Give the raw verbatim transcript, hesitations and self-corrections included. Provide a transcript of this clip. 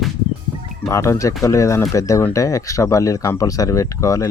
Bottom చెక్కలు ఏదైనా పెద్దగా ఉంటే ఎక్స్ట్రా బల్లీలు కంపల్సరీ పెట్టుకోవాలి.